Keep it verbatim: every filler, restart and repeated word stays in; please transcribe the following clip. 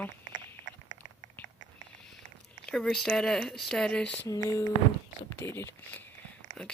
Server status, status new, it's updated. Okay.